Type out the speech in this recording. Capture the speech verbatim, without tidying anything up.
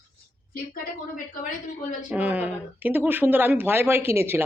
ফ্লিপকার্টে কোনো বেড কভারে তুমি কোল বালিশের কভার পাবে না। কিন্তু খুব সুন্দর, আমি ভয়ে ভয়ে কিনেছিলাম।